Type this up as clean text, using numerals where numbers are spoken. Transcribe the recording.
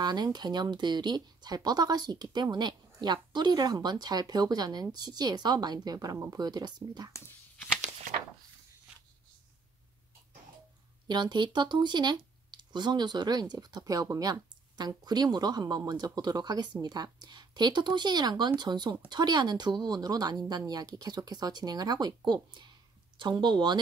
개념들이 잘 뻗어갈 수 있기 때문에 이 앞뿌리를 한번 잘 배워보자는 취지에서 마인드맵을 한번 보여드렸습니다. 이런 데이터 통신의 구성 요소를 이제부터 배워보면 일단 그림으로 한번 먼저 보도록 하겠습니다. 데이터 통신이란 건 전송, 처리하는 두 부분으로 나뉜다는 이야기 계속해서 진행을 하고 있고, 정보